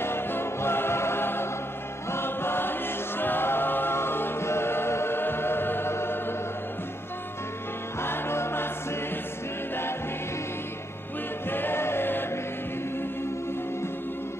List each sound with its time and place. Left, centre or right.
0.0 s music: left
2.0 s choir: left
8.0 s music: left
11.4 s choir: left